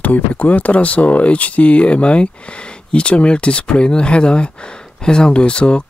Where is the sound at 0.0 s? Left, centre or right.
Left.